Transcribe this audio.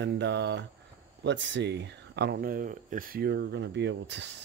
And let's see, I don't know if you're going to be able to